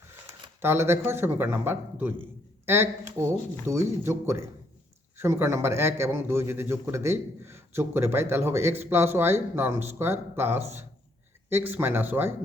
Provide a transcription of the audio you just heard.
তাহলে দেখো, সমীকরণ নাম্বার 2, 1 ও 2 যোগ করে, সমীকরণ নাম্বার 1 এবং 2 যদি যোগ করে দিই, যোগ করে পাই, তাহলে হবে x plus y norm square plus x minus y।